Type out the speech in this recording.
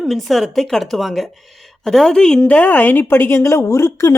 மின்சாரத்தை கடத்துவாங்க. அதாவது இந்த அயனி படிகங்களை உருக்குனா.